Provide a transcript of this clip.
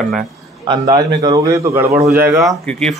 करना है। अंदाज में करोगे तो गड़बड़ हो जाएगा, क्योंकि।